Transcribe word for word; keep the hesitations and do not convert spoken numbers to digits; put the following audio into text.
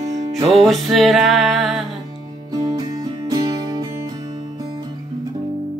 Sure wish that I.